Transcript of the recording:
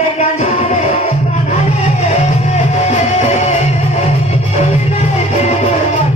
କାହ୍ନା ରେ, କାହ୍ନା ରେ।